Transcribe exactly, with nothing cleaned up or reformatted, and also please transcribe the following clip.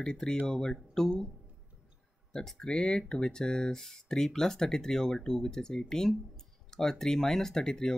thirty-three over two, that's great, which is three plus thirty-three over two, which is eighteen, or three minus thirty-three.